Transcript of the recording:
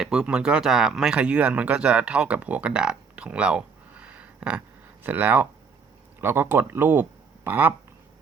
ปุ๊บมันก็จะไม่ขยื่นมันก็จะเท่ากับหัวกระดาษของเรา อ่ะเสร็จแล้ว เราก็กดรูปปั๊บ